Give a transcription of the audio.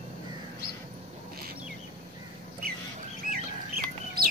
(no speech)